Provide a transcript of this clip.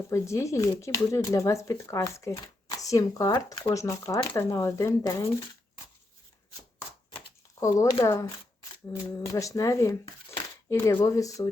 Події, які будуть для вас підказки. Сім карт, кожна карта на один день. Колода "Вишневі і лілові.